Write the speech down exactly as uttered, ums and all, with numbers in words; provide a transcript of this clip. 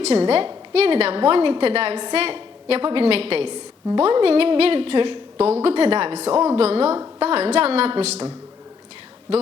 Biçimde yeniden bonding tedavisi yapabilmekteyiz. Bonding'in bir tür dolgu tedavisi olduğunu daha önce anlatmıştım.